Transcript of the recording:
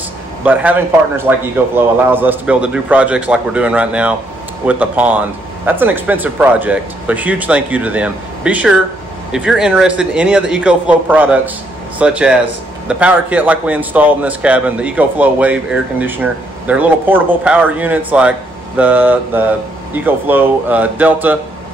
But having partners like EcoFlow allows us to be able to do projects like we're doing right now with the pond. That's an expensive project, but huge thank you to them. Be sure, if you're interested in any of the EcoFlow products, such as the power kit like we installed in this cabin, the EcoFlow Wave air conditioner, their little portable power units like the EcoFlow Delta.